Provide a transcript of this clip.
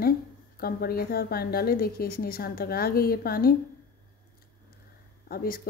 कम पड़ गया था और पानी डाले। देखिए इस निशान तक आ गई ये पानी। अब इसको।